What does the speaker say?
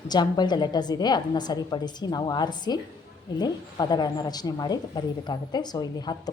Jumbled letters ಇದೆ, ಅದನ್ನು ಸರಿಪಡಿಸಿ ನಾವು ಆರಿಸಿ ಇಲ್ಲಿ ಪದಗಳನ್ನು ರಚನೆ ಮಾಡಿ ಬರೀಬೇಕಾಗುತ್ತೆ. ಸೊ ಇಲ್ಲಿ 10.